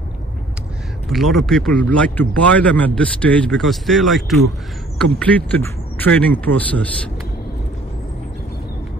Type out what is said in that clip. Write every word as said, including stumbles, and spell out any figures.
But a lot of people like to buy them at this stage because they like to complete the training process.